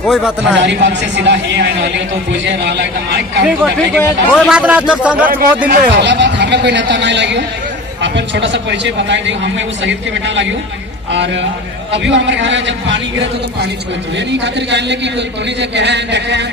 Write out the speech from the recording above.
कोई बात ना। हजारीबाग से सीधा ही आए रहलियो तो बुझे रहल एकदम माइक काम। ठीक हो, कोई बात ना, तोर संघर्ष बहुत दिन ले हो। पहला बात, हमें कोई नेता नहीं लगियो, अपन छोटा सा परिचय बताई दियो। हम एगो शहीद के बेटा लगियो और अभी हमारे घर जब पानी गिरे तो पानी छुए तो यानी खातिर जान ले कि तोनी जे कहे हैं देखे हैं।